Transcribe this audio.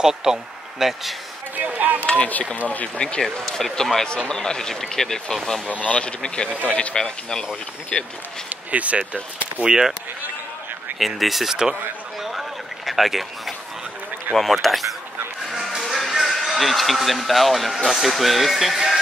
Coton Net. Gente, chegamos na loja de brinquedo. Falei pro Tomás, vamos na loja de brinquedo? Ele falou, vamos, vamos na loja de brinquedo. Então a gente vai aqui na loja de brinquedo. He said that we are in this store again. One more time. Gente, quem quiser me dar, olha, eu aceito esse.